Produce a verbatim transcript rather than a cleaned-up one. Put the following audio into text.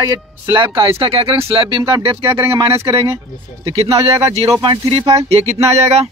ये स्लैब का, इसका क्या करेंगे, स्लैब बीम का डेप्थ क्या करेंगे, माइनस करेंगे, तो कितना हो जाएगा zero point three five, ये कितना आ जाएगा।